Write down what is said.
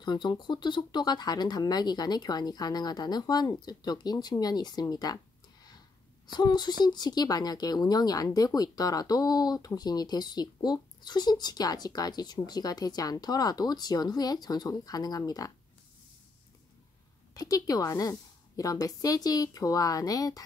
전송 코드 속도가 다른 단말기 간의 교환이 가능하다는 호환적인 측면이 있습니다. 송수신 측이 만약에 운영이 안 되고 있더라도 통신이 될 수 있고 수신 측이 아직까지 준비가 되지 않더라도 지연 후에 전송이 가능합니다. 패킷 교환은 이런 메시지 교환의